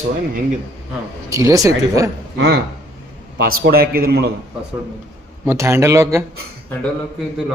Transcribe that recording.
ಏನು ಹೆಂಗಿದೆ? ಹಾಂ. ಕೀಲೆಸ್ ಐತಿದೆ. ಹಾಂ, ಪಾಸ್ಕೋಡ್ ಹಾಕಿ ಇದನ್ನ ಮಾಡೋದು. ಪಾಸ್ವರ್ಡ್. ಮತ್ತು handle lock? Handle lock ಇದು.